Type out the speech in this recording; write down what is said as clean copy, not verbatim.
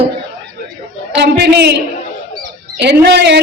Company ఎన్నో.